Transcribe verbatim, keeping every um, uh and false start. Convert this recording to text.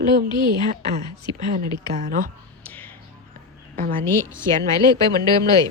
เริ่มที่ห้าอ่าสิบห้านาฬิกาเนาะ ประมาณนี้เขียนหมายเลขไปเหมือนเดิมเลย